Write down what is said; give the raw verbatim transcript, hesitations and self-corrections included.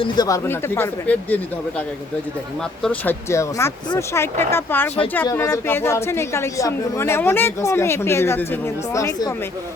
নিতে পারবেন না, ঠিক আছে? নিতে পারবেন। পেট দিয়ে নিতে হবে টাকা কিন্তু। এই যে দেখেন, মাত্র ষাট টাকা গজ। মাত্র ষাট টাকা পার গজে আপনারা পেয়ে যাচ্ছেন এই কালেকশনগুলো, মানে অনেক কমে পেয়ে যাচ্ছেন কিন্তু, অনেক কমে।